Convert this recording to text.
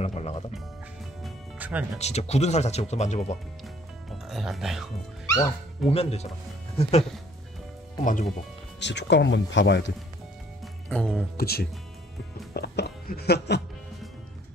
말랑말랑하다. 잠깐만요. 진짜 굳은 살 자체 없어. 만져봐봐. 아니, 안 나요. 와, 오면 되잖아. 한번 만져봐봐. 진짜 촉감 한번 봐봐야 돼. 어. 그치?